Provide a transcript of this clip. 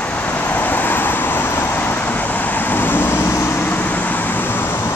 (no speech)